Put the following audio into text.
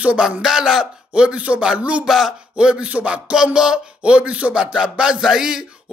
Bangala, oyo biso Baluba, oyo biso Bakongo, oyo biso bato ya Bazai.